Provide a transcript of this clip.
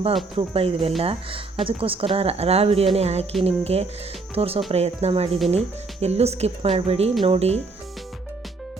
ಅಪರೂಪ ಇವೆಲ್ಲ. ಅದಕ್ಕೋಸ್ಕರ ರಾ ವಿಡಿಯೋನೇ ಹಾಕಿ ನಿಮಗೆ ತೋರಿಸೋ ಪ್ರಯತ್ನ ಮಾಡಿದ್ದೀನಿ. ಎಲ್ಲೂ ಸ್ಕಿಪ್ ಮಾಡಬೇಡಿ, ನೋಡಿ.